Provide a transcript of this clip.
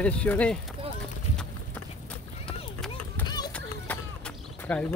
Dimensione. Kay.